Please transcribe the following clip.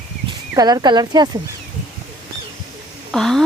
Colour colour થયા છે.